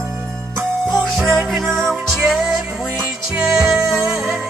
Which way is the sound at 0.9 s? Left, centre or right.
Centre.